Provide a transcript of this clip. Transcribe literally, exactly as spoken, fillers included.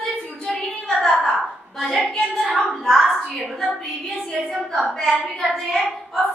Future ही नहीं बताता। Budget के अंदर हम लास्ट ईयर मतलब प्रीवियस ईयर से हम कंपेयर भी करते हैं और।